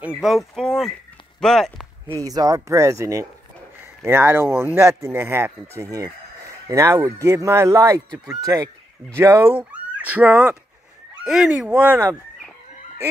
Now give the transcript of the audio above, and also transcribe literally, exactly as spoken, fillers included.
And vote for him, but he's our president. And I don't want nothing to happen to him. And I would give my life to protect Joe, Trump, any one of